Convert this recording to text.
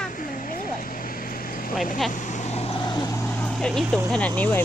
มันไม่ไหว ไหวไหมคะ เก้าอี้สูงขนาดนี้ไหว